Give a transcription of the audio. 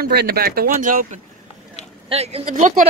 Cornbread in the back. The one's open. Hey, look what.